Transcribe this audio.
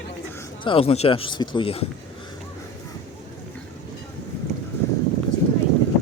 Це означає, що світло є.